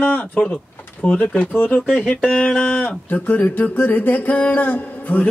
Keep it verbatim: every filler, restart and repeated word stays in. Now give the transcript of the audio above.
छोड़ दो। फुरुक फुरुक हिटना, टुकुर टुकुर देखना।